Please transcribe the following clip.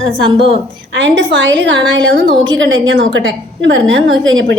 സംഭവം, അതിന്റെ ഫയൽ കാണാനില്ല, ഒന്ന് നോക്കിക്കണ്ടേ, ഞാൻ നോക്കട്ടെ എന്ന് പറഞ്ഞ് നോക്കി കഴിഞ്ഞപ്പോഴേ.